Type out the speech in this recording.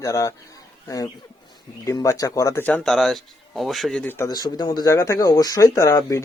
যারা ডিম বাচ্চা করাতে চান তারা অবশ্যই যদি তাদের সুবিধা মতো জায়গা থাকে অবশ্যই তারা।